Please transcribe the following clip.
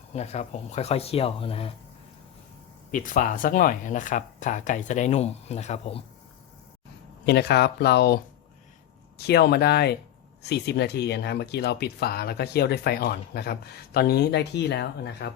นะครับผมค่อยๆเคี่ยวนะฮะ ปิดฝาสักหน่อยนะครับ ขาไก่จะได้นุ่มนะครับผม นี่นะครับเรา เคี่ยวมาได้ 40 นาทีนะฮะเมื่อกี้เราปิดฝาแล้วก็เคี่ยวด้วยไฟอ่อนนะครับ ตอนนี้ได้ที่แล้วนะครับ